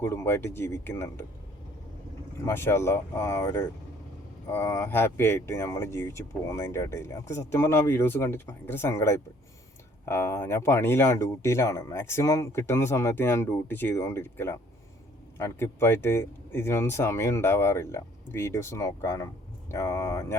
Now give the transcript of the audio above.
കുടുംബമായിട്ട് ജീവിക്കുന്നുണ്ട്. മാഷാ അല്ലാ, ഒരു ഹാപ്പി ആയിട്ട് നമ്മൾ ജീവിച്ച് പോകുന്നതിന്റെ ഇടയിൽ എനിക്ക് സത്യം പറഞ്ഞാൽ ആ വീഡിയോസ് കണ്ടിട്ട് ഭയങ്കര സങ്കടമായിപ്പോയി. ഞാൻ പണിയിലാണ്, ഡ്യൂട്ടിയിലാണ്. മാക്സിമം കിട്ടുന്ന സമയത്ത് ഞാൻ ഡ്യൂട്ടി ചെയ്തുകൊണ്ടിരിക്കലാണ്. എനിക്കിപ്പോഴായിട്ട് ഇതിനൊന്നും സമയം ഉണ്ടാവാറില്ല വീഡിയോസ് നോക്കാനും. ഞാൻ.